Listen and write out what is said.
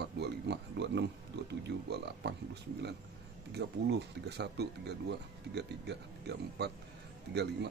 25, 26, 27, 28, 29, 30, 31, 32, 33, 34, 35.